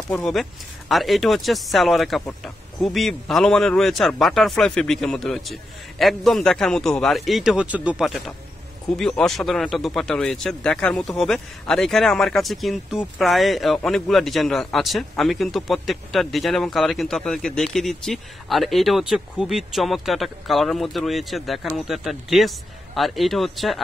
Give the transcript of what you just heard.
কাপড় হবে। আর এটা হচ্ছে সালোয়ারের কাপড়টা, খুবই ভালো মানের রয়েছে আর বাটারফ্লাই ফেব্রিকের মধ্যে রয়েছে, একদম দেখার মতো হবে। আর এইটা হচ্ছে দোপাট্টাটা, খুবই অসাধারণ একটা দোপাট্টা রয়েছে, দেখার মতো হবে। আর এখানে আমার কাছে কিন্তু প্রায় অনেকগুলা ডিজাইন আছে, আমি কিন্তু প্রত্যেকটা ডিজাইন এবং কালার কিন্তু আপনাদেরকে দেখিয়ে দিচ্ছি। আর এইটা হচ্ছে খুবই চমৎকার একটা কালারের মধ্যে রয়েছে, দেখার মতো একটা ড্রেস। আর এইটা হচ্ছে